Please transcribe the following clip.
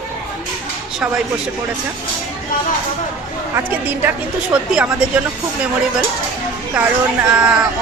সবাই বসে পড়েছে। আজকের দিনটা কিন্তু সত্যি আমাদের জন্য খুব মেমোরেবল, কারণ।